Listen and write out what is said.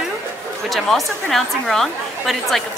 Which I'm also pronouncing wrong, but it's like a